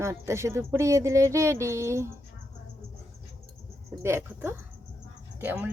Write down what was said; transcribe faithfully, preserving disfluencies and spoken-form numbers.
নটটা শুধু পুড়িয়ে দিলে রেডি। দেখো তো কেমন।